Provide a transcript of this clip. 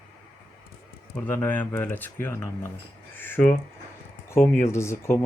Burada ne böyle çıkıyor, onu anlamadım. Şu kum yıldızı, kumun.